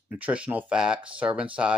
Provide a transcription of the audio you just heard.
Nutritional facts, serving size.